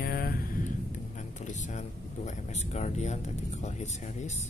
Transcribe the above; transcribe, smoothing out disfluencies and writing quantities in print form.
Dengan tulisan 2MS Guardian Tactical Heat Series.